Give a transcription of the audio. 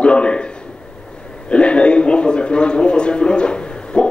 Gram negative. اللي إحنا إيه؟ Haemophilus influenzae، Haemophilus influenzae.